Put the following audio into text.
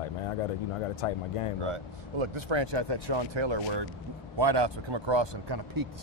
Like, man, I gotta tighten my game up. Right. Well, look, this franchise had Sean Taylor where wideouts would come across and kind of peek to